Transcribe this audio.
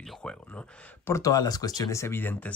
Videojuego, ¿no? Por todas las cuestiones evidentes.